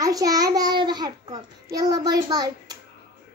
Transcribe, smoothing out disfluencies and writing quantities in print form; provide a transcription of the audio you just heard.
عشان أنا بحبكم. يلا bye bye.